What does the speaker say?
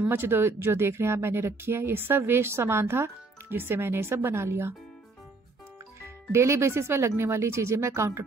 चम्मच जो देख रहे हैं आप मैंने रखी है, ये सब वेस्ट सामान था जिससे मैंने ये सब बना लिया। डेली बेसिस में लगने वाली चीज़ें मैं काउंटर।